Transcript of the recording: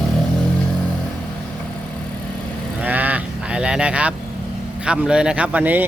ไปแล้วนะครับ ค่ำเลยนะครับวันนี้